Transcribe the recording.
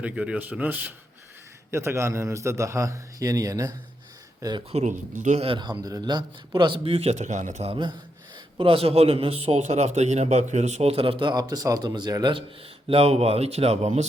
Görüyorsunuz. Yatakhanemizde daha yeni yeni kuruldu elhamdülillah. Burası büyük yatakhane tabi. Burası holümüz. Sol tarafta yine bakıyoruz. Sol tarafta abdest aldığımız yerler. Lavabo, iki lavabomuz.